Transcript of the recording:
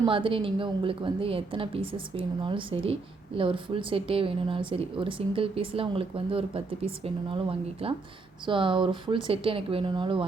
மாதிரி நீங்கள் உங்களுக்கு வந்து எத்தனை பீசஸ் வேணும்னாலும் சரி, இல்லை ஒரு ஃபுல் செட்டே வேணும்னாலும் சரி, ஒரு சிங்கிள் பீஸில் உங்களுக்கு வந்து ஒரு 10 பீஸ் வேணும்னாலும் வாங்கிக்கலாம். ஸோ ஒரு ஃபுல் செட்டு எனக்கு வேணும்னாலும்.